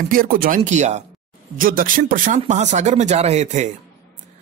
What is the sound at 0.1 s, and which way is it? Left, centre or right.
Speech, right.